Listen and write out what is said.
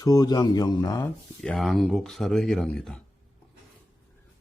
소장경락 양곡사로 해결합니다.